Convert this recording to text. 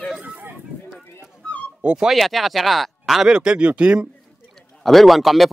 Opwoyo atek ateka, an abedo Kennedy Otim, abedo won kom me.